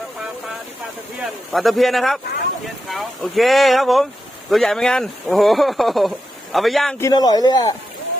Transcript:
ปลาตะเพียน ปลาตะเพียนนะครับ ตะเพียนขาว โอเคครับผม ตัวใหญ่เหมือนกัน โอ้โห เอาไปย่างกินอร่อยเลยอะ